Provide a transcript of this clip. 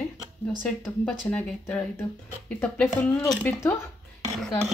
ದೋಸೆ ಹಿಟ್ಟು ತುಂಬ ಚೆನ್ನಾಗೈತೆ. ಇದು ಈ ತಪ್ಪಲೆ ಫುಲ್ ಉಬ್ಬಿತ್ತು. ಈಗ.